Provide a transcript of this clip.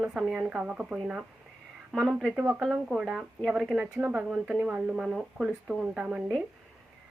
సమయానికి అవ్వకపోయినా మనం ప్రతి ఒక్కరం కూడా ఎవరికి నచ్చిన భగవంతుని వాళ్ళు మనం కొలుస్తూ ఉంటామండి.